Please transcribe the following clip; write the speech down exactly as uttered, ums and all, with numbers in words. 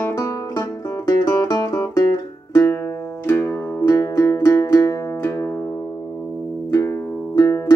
(no speech)